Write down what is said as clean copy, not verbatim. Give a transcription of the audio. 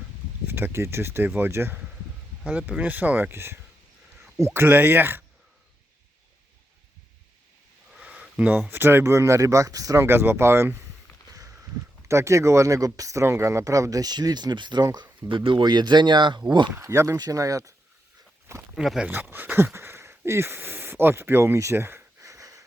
W takiej czystej wodzie. Ale pewnie są jakieś ukleje. No, wczoraj byłem na rybach, pstrąga złapałem. Takiego ładnego pstrąga, naprawdę śliczny pstrąg. By było jedzenia, ło, ja bym się najadł. Na pewno. I odpiął mi się.